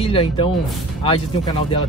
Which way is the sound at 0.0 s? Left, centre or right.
Centre.